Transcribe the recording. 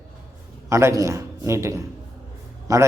மடக்குங்க, நீட்டுங்க. மட.